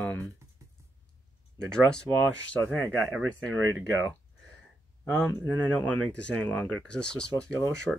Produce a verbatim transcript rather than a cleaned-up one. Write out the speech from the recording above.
Um, the dress wash, so I think I got everything ready to go. Um, and then I don't want to make this any longer because this was supposed to be a little short.